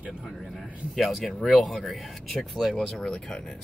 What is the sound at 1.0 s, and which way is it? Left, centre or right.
Speech, centre.